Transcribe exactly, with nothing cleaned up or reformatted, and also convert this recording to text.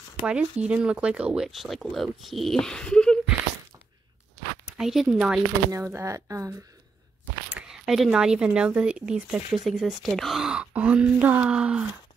Why does Eden look like a witch, like low-key? I did not even know that. Um, I did not even know that these pictures existed. On the...